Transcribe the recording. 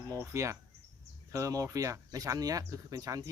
Thermosphere ในชั้นนี้คือเป็นชั้นที่